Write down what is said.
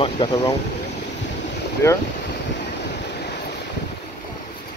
Much better round there.